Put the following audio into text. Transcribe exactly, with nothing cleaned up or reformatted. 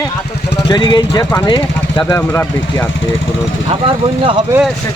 চলে গেছে পানি, তবে আমরা বেঁচে আছি কোনো দিন। আবার বন্যা হবে।